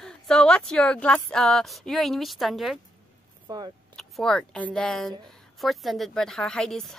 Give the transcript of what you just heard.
So what's your class? You're in which standard? Fourth. Fourth, and then fourth standard, but her height is